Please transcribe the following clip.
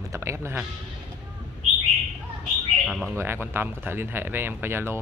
Mình tập ép nữa ha. Mọi người ai quan tâm có thể liên hệ với em qua Zalo.